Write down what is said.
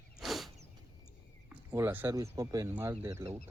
ઓલા service પપૈને માર દે એટલે ઉતાર.